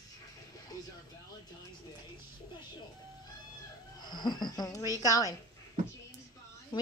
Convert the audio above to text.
Is our Valentine's Day special. Where you going? James Bond.